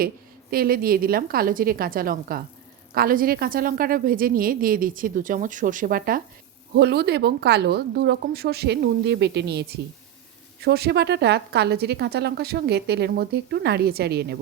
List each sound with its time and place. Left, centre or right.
0.5 s a woman's voice: right